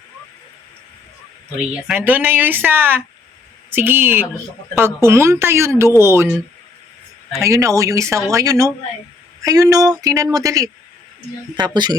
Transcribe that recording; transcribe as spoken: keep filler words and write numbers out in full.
Korea. Andun na yung isa. Sige, pag pumunta yun doon, ayun na oh, yung isa oh, ayun oh. Ayun oh, tingnan mo dali. Tapos yung